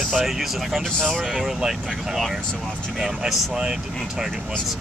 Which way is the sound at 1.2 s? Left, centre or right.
Centre.